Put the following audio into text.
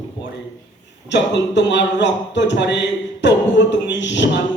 পড়ে, যখন তোমার রক্ত ঝরে, তবুও তুমি শান্ত।